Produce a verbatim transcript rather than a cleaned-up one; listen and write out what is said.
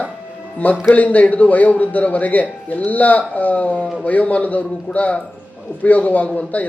ಮಕ್ಕಳಿಂದ ಹಿಡಿದು ವಯೋವೃದ್ಧರವರೆಗೆ ಎಲ್ಲ ಆ, ವಯೋಮಾನದವ್ರಿಗೂ ಕೂಡ ಉಪಯೋಗವಾಗುವಂಥ.